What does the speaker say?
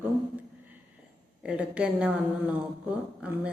ഇടയ്ക്ക് എന്നെ വന്ന് നോക്കും. അമ്മ.